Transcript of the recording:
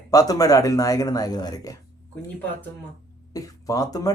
പാത്തുമ്മയുടെ ആടിൽ നായകനും നായകനും ആരൊക്കെയാ? കുഞ്ഞിപ്പാത്തുമ്മ. പാത്തുമ്മയുടെ.